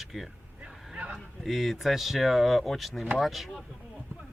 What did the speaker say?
І це ще очний матч.